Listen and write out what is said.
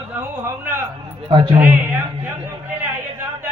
હું હવન. સાચું. અરે એમ કેમ મોકલેલા એ જવાબદારી.